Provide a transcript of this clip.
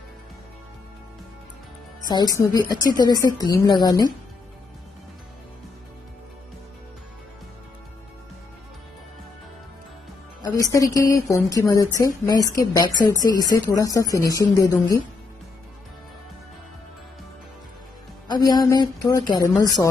Sides में भी अच्छी तरह से क्रीम लगा लें। अब इस तरीके के कोन की मदद से मैं इसके बैक साइड से इसे थोड़ा सा फिनिशिंग दे दूंगी। अब यहाँ मैं थोड़ा कैरेमल सॉस।